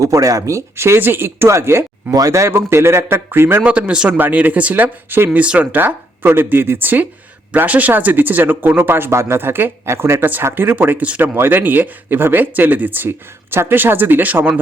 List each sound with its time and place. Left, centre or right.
0.0 s speech: right
3.6 s speech: centre